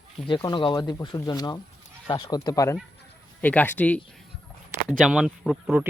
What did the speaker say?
যে কোনো গবাদি পশুর জন্য চাষ করতে পারেন। এই গাছটি যেমন প্রোটিন।